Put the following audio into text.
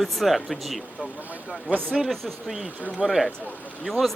Лице тоді. Василь ось стоїть, Любарець. Його.